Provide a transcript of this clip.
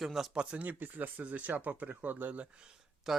У нас пацанів після СЗЧ поприходили.